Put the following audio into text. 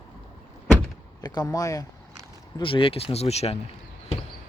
Яка має дуже якісне звучання.